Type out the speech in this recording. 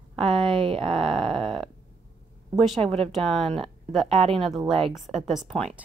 I wish I would have done the adding of the legs at this point.